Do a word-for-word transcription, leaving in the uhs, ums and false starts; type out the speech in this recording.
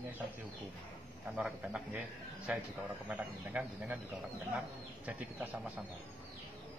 Instansi hukum. Kan ora kepenak nggih, saya juga ora kepenak jenengan, jenengan juga ora kepenak. Jadi kita sama-sama.